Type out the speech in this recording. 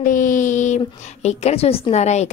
ఇక్కడ చూస్తున్నారా?